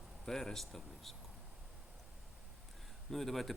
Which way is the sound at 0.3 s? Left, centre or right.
Centre.